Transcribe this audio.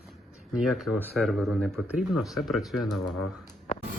Ніякого серверу не потрібно, все працює на вагах.